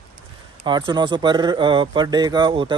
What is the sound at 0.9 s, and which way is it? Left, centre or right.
Speech, centre.